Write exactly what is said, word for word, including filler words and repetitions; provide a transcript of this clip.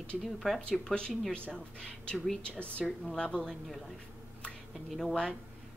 To do. Perhaps you're pushing yourself to reach a certain level in your life. And you know what?